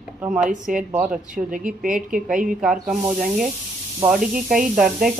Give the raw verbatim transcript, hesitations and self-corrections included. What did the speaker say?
तो हमारी सेहत बहुत अच्छी हो जाएगी, पेट के कई विकार कम हो जाएंगे, बॉडी की कई दर्दें।